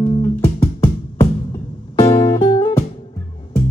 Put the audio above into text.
(no speech)